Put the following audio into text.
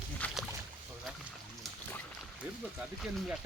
ಇರ್ಬೇಕು ಅದಕ್ಕೆ ನಿಮ್ಗೆ.